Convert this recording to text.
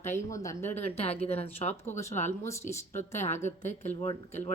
Time ಒಂದು 12 ಗಂಟೆ ಆಗಿದೆ. ನಾನು ಶಾಪ್ಗೆ ಹೋಗೋಷ್ಟ್ರಲ್ಲಿ ಆಲ್ಮೋಸ್ಟ್ ಇಷ್ಟೊತ್ತೇ ಆಗುತ್ತೆ. ಕೆಲವೊಂದು.